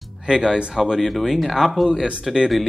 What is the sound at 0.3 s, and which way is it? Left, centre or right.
Speech, right.